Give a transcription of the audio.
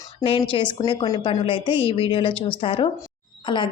నేను చేసుకునే కొన్ని పనులు అయితే ఈ వీడియోలో చూస్తారు. అలాగే.